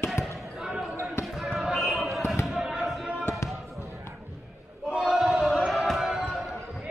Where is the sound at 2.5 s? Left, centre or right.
Centre.